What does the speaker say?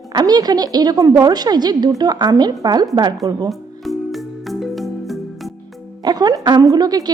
আমি এখানে এরকম বড় সাইজের দুটো আমের পাল্প বার করব। এখন আমগুলোকে।